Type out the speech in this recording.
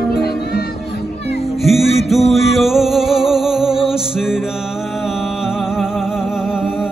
Y tuyo será.